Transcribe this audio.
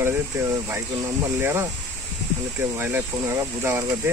त्यो भाइको नम्बर लिएर अनि त्यो भाइलाई फोन गरेर बुधबारको दिन।